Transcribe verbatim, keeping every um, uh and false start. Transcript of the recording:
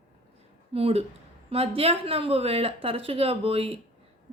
మూడు. మధ్యాహ్నంబు వేళ తరచుగా బోయి.